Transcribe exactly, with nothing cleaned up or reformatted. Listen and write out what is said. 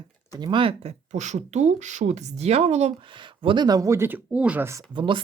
Понімаєте? По шуту, шут з дьяволом, вони наводять ужас, воно.